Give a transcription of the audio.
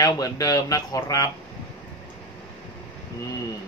วเหมือนเดิมนะขอรับ